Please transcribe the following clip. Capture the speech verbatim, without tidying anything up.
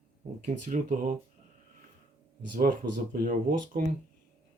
У кінці лютого. Зверху запаяв воском.